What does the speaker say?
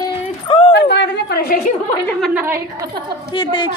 पर बाद में पड़ेगी वो पहले मनाएगा। ये।